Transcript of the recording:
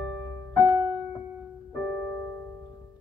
(no speech)